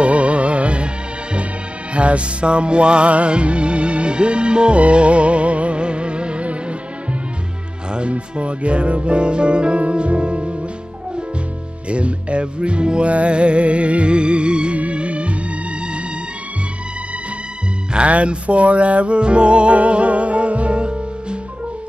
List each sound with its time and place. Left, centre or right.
0.0 s music: right
2.0 s music: right
8.1 s music: right
11.9 s music: right
14.8 s music: right
17.9 s music: right